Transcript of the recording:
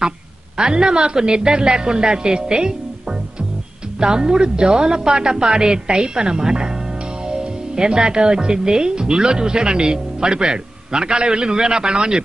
అన్న మాకు నిద్ర లేకుండా చేస్తే తమ్ముడు జోలపాట పాడే టైప్ అన్నమాట. ఎందాక వచ్చింది? గుళ్ళో చూశాడండి, పడిపోయాడు. వెనకాలే వెళ్ళి నువ్వేనా పెళ్ళమని చెప్పి.